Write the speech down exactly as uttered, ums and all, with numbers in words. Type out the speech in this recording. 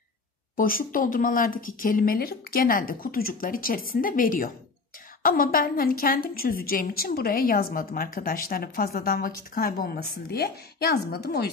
Boşluk doldurmalardaki kelimeleri genelde kutucuklar içerisinde veriyor. Ama ben hani kendim çözeceğim için buraya yazmadım arkadaşlar. Fazladan vakit kaybolmasın diye yazmadım. O yüzden.